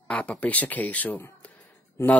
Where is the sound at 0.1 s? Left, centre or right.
Centre.